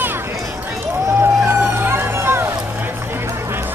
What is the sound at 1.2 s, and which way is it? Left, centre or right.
Music, right.